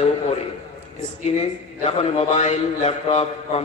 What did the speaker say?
উপরে স্ক্রিনে যখন মোবাইল, ল্যাপটপ,